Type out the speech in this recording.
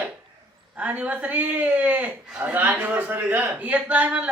आणि वसरी. अगं, अॅनिव्हर्सरी का? येत नाही म्हणलं.